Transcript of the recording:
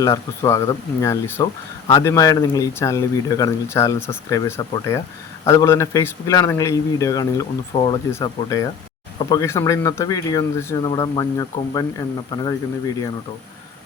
എല്ലാവർക്കും സ്വാഗതം. ഞാൻ ലിസോ. ആദ്യമായാണ് നിങ്ങൾ ഈ ചാനലിൽ വീഡിയോ കാണുന്നെങ്കിൽ ചാനൽ സബ്സ്ക്രൈബ് ചെയ്ത് സപ്പോർട്ട് ചെയ്യുക. അതുപോലെ തന്നെ ഫേസ്ബുക്കിലാണ് നിങ്ങൾ ഈ വീഡിയോ കാണുന്നെങ്കിൽ ഒന്ന് ഫോളോ ചെയ്ത് സപ്പോർട്ട് ചെയ്യുക. അപ്പോൾ ഗൈസ്, നമ്മുടെ ഇന്നത്തെ വീഡിയോ എന്ന് വെച്ച് കഴിഞ്ഞാൽ നമ്മുടെ മഞ്ഞക്കൊമ്പൻ എണ്ണപ്പന കഴിക്കുന്ന വീഡിയോ ആണ് കേട്ടോ.